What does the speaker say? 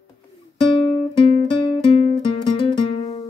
(no speech)